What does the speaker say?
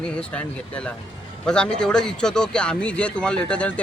हे स्टँड घेतलेलं आहे. बस आम्ही तेवढंच इच्छितो की आम्ही जे तुम्हाला लेटर देणार ते.